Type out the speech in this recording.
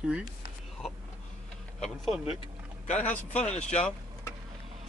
3. Having fun, Nick. Gotta have some fun in this job.